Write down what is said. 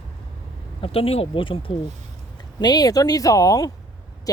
ครับต้นที่6บัวชมพู นี่ต้นที่2